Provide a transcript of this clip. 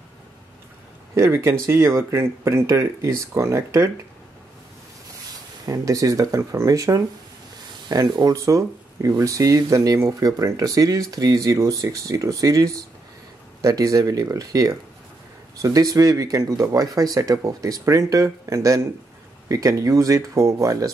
Here we can see our printer is connected, and this is the confirmation, and also you will see the name of your printer series, 3060 series, that is available here. So this way we can do the Wi-Fi setup of this printer, and then we can use it for wireless.